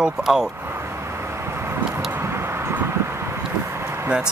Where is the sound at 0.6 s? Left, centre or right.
Right.